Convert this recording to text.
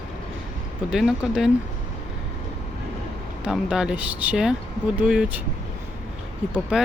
Будинок один. Там далі ще будують. І попереду.